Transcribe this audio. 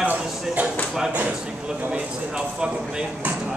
I'll just sit here for 5 minutes so you can look at me and see how fucking amazing this